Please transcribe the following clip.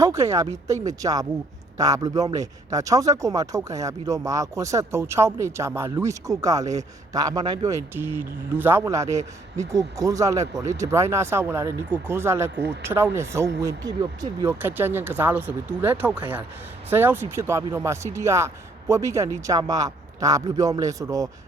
ထုတ်ခံရပြီးတိတ်မကြဘူး။ဒါဘယ်လိုပြောမလဲဒါ69မှာထုတ်ခံရပြီးတော့မှ83 6မိနစ်ကြာမှာ Lewis Cook ကလည်းဒါအမှန်တိုင်းပြောရင်ဒီလူစားဝင်လာတဲ့ Nico Gonzalez ပေါ့လေ၊De Bruyne စဝင်လာတဲ့ Nico Gonzalez ကိုခြေထောက်နဲ့ဇုံဝင်ပစ်ပြီးတော့ခက်ကြမ်းကြမ်းကစားလို့ဆိုပြီးသူလည်းထုတ်ခံရတယ်။10ယောက်စီဖြစ်သွားပြီးတော့မှ City ကပွဲပြီးကန်ဒီကြာမှဒါဘယ်လိုပြောမလဲဆိုတော့